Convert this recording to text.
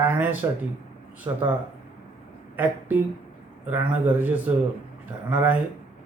राहण्यासाठी स्वतः ॲक्टिव्ह राहणं गरजेचं ठरणार आहे.